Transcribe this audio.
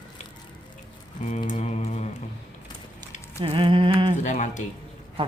Sudah mati.